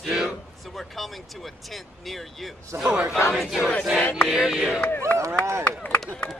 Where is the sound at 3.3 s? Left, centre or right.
Centre.